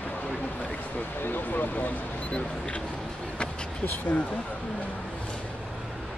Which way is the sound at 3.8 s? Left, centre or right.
Left.